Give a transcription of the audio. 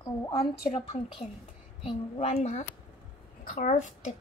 Go onto the pumpkin. Then Grandma carved the